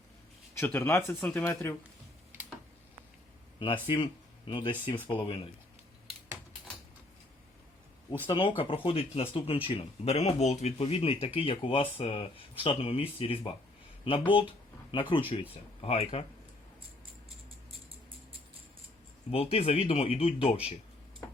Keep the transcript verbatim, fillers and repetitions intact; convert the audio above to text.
чотирнадцять сантиметрів на сім, ну десь сім з половиною. Установка проходить наступним чином. Беремо болт, відповідний такий, як у вас е, в штатному місці різьба. На болт накручується гайка. Болти завідомо йдуть довші.